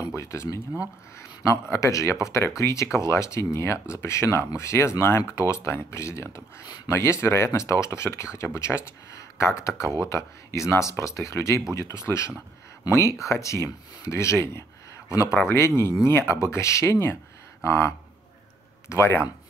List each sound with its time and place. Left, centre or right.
0.0 s speech: left